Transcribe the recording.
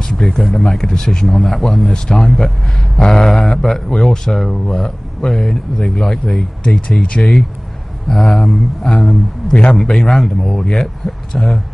Possibly going to make a decision on that one this time, but we also like the DTG, and we haven't been round them all yet, but.